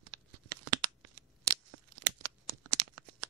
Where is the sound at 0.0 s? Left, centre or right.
Right.